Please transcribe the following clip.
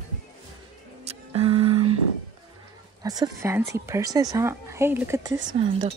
Lots of fancy purses, huh? Hey, look at this one, the